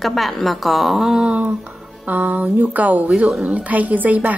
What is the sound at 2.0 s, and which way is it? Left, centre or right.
A woman's voice, right.